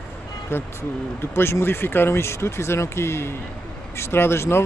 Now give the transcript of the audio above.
Portanto, depois modificaram isto tudo, fizeram aqui estradas novas.